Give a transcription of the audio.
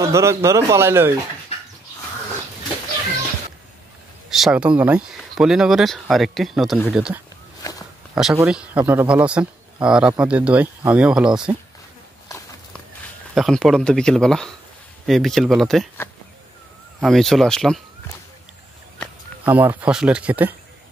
ধরো ধরো পালাইলো। স্বাগতম জানাই পল্লীনগরের আরেকটি নতুন ভিডিওতে। আশা করি আপনারা ভালো আছেন, আর আপনাদের দোয়াই আমিও ভালো আছি। এখন পড়ন্ত বিকেলবেলা, এই বিকেলবেলাতে আমি চলে আসলাম আমার ফসলের ক্ষেতে।